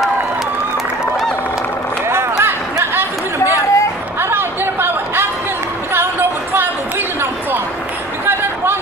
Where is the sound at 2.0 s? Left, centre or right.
Right.